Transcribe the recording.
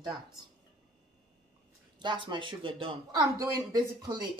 That's my sugar done. What I'm doing basically